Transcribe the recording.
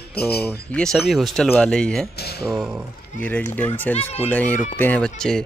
तो ये सभी हॉस्टल वाले ही हैं। तो ये रेजिडेंशियल स्कूल है, यहीं रुकते हैं बच्चे।